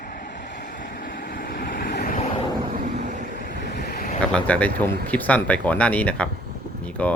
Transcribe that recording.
ครับหลังจากได้ชมคลิปสั้นไปก่อนหน้านี้นะครับ นี่ก็